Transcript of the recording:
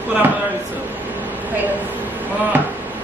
What I'm allergic to? Potatoes.